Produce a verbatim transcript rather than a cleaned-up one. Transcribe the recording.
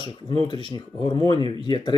Внутрішніх гормонів є три.